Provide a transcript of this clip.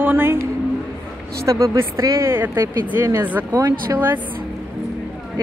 Чтобы быстрее эта эпидемия закончилась.